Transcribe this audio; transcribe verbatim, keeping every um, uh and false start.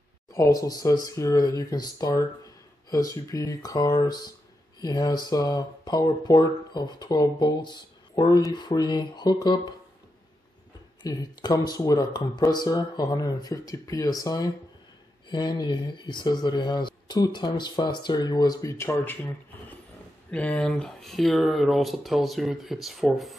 Also says here that you can start S U V, cars. It has a power port of twelve volts, worry-free hookup. It comes with a compressor, a hundred fifty P S I, and it, it says that it has two times faster U S B charging. And here it also tells you it's for